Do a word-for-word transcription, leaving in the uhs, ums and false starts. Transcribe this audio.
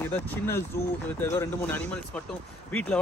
ஏதோ சின்ன ஜூ, ஏதோ ரெண்டு மூணு அனிமல்ஸ் மட்டும் வீட்டில்.